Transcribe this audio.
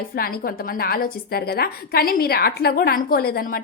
అని కొంతమంది ఆలోచిస్తారు కదా. కానీ మీరు అట్లా కూడా అనుకోలేదనమాట.